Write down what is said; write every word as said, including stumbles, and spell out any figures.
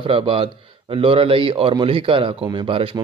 जाफराबाद, लोरालई और मुल्हिका इलाकों में बारिश।